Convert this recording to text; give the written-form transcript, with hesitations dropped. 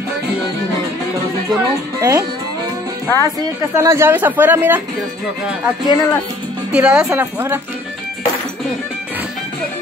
¿Eh? Ah, sí, acá están las llaves afuera, mira. Aquí en las tiradas a la afuera.